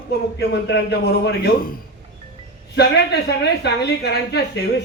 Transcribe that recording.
उपमुख्यमंत्र्यांच्या बरोबर घेऊन सगळे ते सगळे सांगलीकरांच्या सेवे.